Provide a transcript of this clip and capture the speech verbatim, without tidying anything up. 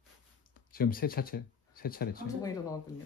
지금 세 차째, 세 차례째. 두 번이 더 나왔군요.